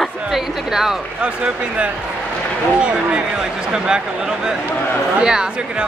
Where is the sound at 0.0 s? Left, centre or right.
Centre.